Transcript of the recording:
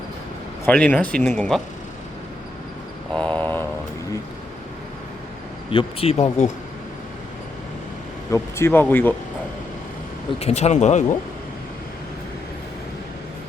관리는 할 수 있는 건가? 아, 이 옆집하고 이거 괜찮은 거야, 이거?